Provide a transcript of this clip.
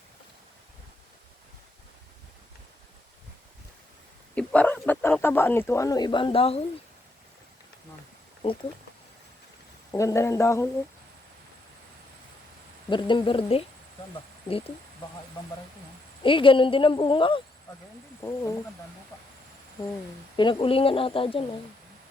Eh, para, ba't ang taba nito? Ano, iba ang dahon? Ma'am. Ito. Ang ganda ng dahon, oh. Berdeng-berde. Saan ba? Dito. Baka ibang variety ha. Eh, ganun din ang bunga. Ah, ganyan din. Oo. Maganda ang lupa. Oo. Pinag-ulingan ata dyan, ah.